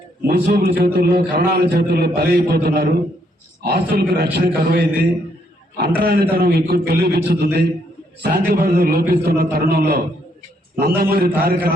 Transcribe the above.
ముసూగుల చేతుల్లో, కరణాల చేతుల్లో బలైపోతున్నారు. ఆస్తులకు రక్షణ కరువైంది. అంటరానితనం ఎక్కువ పెళ్ళిపిచ్చుతుంది. శాంతి భద్రతలు లోపిస్తున్న తరుణంలో నందమూరి తారక.